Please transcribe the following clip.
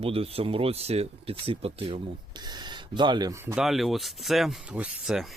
Буде в цьому році підсипати йому. Далі ось це, ось це.